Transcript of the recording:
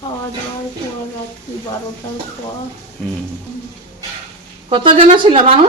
খাওয়া দাওয়ার পর রাত্রি 12টার পর। কতজন ছিল মানুষ?